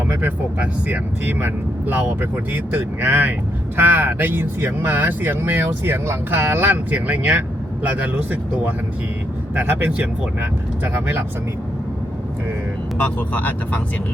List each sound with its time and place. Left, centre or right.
0.1 s speech: right
9.6 s speech: right
13.0 s speech: left